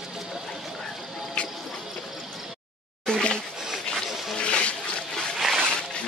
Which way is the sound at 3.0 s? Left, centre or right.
Left.